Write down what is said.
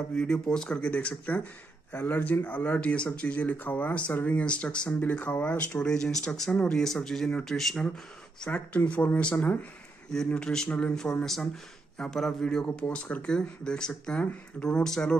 आप video post करके देख सकते हैं। एलर्जिन अलर्ट ये सब चीज़ें लिखा हुआ है, सर्विंग इंस्ट्रक्शन भी लिखा हुआ है, स्टोरेज इंस्ट्रक्शन और ये सब चीज़ें, nutritional fact information है। ये न्यूट्रिशनल इन्फॉर्मेशन यहाँ पर आप वीडियो को पोस्ट करके देख सकते हैं। Do not cell.